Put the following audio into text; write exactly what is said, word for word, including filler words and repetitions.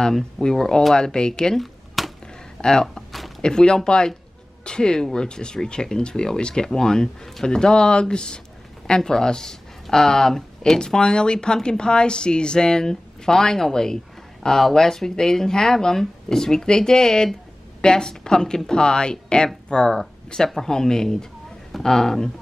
Um, we were all out of bacon. Uh, if we don't buy two rotisserie chickens, we always get one for the dogs and for us. Um, it's finally pumpkin pie season. Finally. Uh, last week they didn't have them. This week they did. Best pumpkin pie ever, except for homemade. Um,